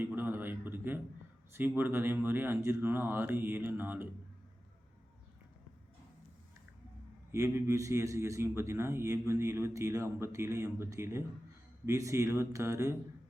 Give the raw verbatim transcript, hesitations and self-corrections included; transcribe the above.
கூட அந்த வாய்ப்பு இருக்குது. சி போர்டுக்கு அதே மாதிரி அஞ்சு இருக்கணும்னா ஆறு ஏழு நாலு. ABBC AC guessing பார்த்தீங்கன்னா ஏபி வந்து எழுபத்தி ஏழு ஐம்பத்தி ஏழு எண்பத்தி ஏழு, பிசி எழுபத்தாறு.